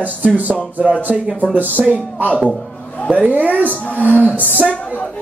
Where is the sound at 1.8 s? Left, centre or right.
Right.